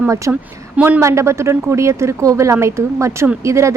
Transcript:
மற்றும் முன் மண்டபத்துடன் கூடிய திருக்கோவில் அமைத்து மற்றும் இதர.